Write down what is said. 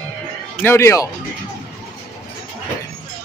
No deal.